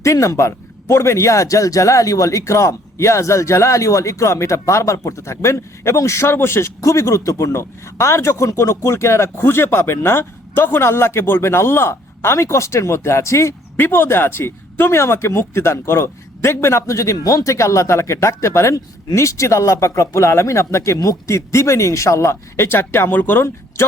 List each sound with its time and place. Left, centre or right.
0.0 s a man's voice: left